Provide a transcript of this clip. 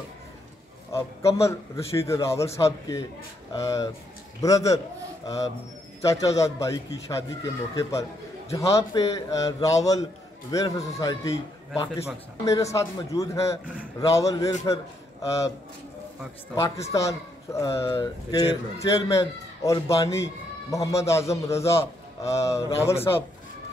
कमर रशीद रावल साहब के ब्रदर चाचाजाद भाई की शादी के मौके पर, जहाँ पे रावल वेलफेयर सोसाइटी पाकिस्तान मेरे साथ मौजूद हैं। रावल वेलफेयर पाकिस्तान के चेयरमैन और बानी मोहम्मद आज़म रज़ा रावल साहब।